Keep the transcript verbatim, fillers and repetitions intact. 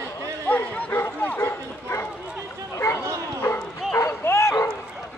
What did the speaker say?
Tyle, blokujcie tylko. Blokuj.